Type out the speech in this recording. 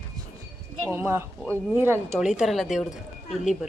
ಓಮ, ನೀರಲ್ಲಿ ತೊಳಿತಾರಲ್ಲ ದೇವ್ರದ್ದು, ಇಲ್ಲಿ.